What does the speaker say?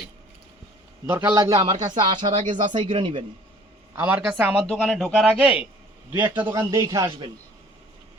দরকার লাগলে আমার কাছে আসার আগে যাচাই করে নেবেন। আমার কাছে আমার দোকানে ঢোকার আগে দুই একটা দোকান দেখে আসবেন।